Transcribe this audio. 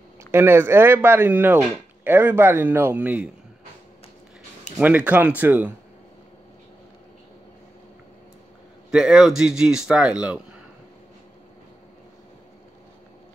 And as everybody know me when it come to the LGG Stylo.